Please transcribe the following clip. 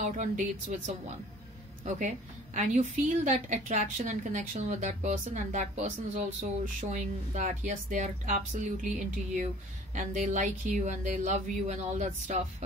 Out on dates with someone, okay, and you feel that attraction and connection with that person, and that person is also showing that yes, they are absolutely into you and they like you and they love you and all that stuff.